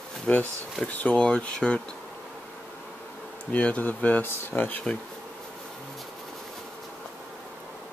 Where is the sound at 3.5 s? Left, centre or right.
Centre.